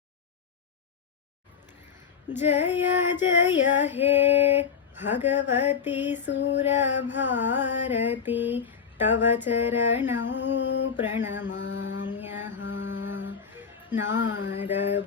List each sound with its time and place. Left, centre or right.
2.3 s female singing: centre
6.2 s a sound: left
6.6 s female singing: centre
10.2 s a sound: left
10.9 s female singing: centre
11.5 s mantra: left
12.2 s music: centre
12.5 s music: left
14.2 s a sound: left
14.6 s female singing: centre